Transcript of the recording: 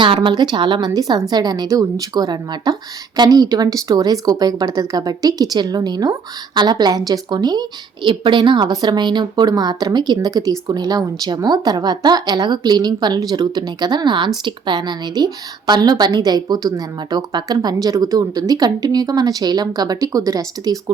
నార్మల్గా చాలామంది సన్సైడ్ అనేది ఉంచుకోరనమాట. కానీ ఇటువంటి స్టోరేజ్కి ఉపయోగపడుతుంది కాబట్టి కిచెన్లో నేను అలా ప్లాన్ చేసుకొని ఎప్పుడైనా అవసరమైనప్పుడు మాత్రమే కిందకి తీసుకునేలా ఉంచాము. తర్వాత ఎలాగో క్లీనింగ్ పనులు జరుగుతున్నాయి కదా, non stick pan అనేది పనిలో పని ఇది అయిపోతుంది అనమాట. ఒక పక్కన పని జరుగుతూ ఉంటుంది, కంటిన్యూగా మనం చేయలేం కాబట్టి కొద్ది రెస్ట్ తీసుకుంటూ.